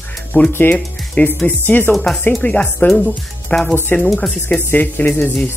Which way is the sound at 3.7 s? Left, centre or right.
Left.